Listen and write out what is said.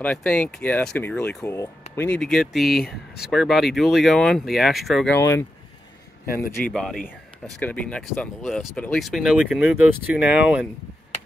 But I think, yeah, that's going to be really cool. We need to get the square body dually going, the Astro going, and the G-body. That's going to be next on the list. But at least we know we can move those two now and